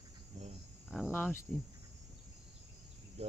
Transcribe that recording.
Yeah. I lost him.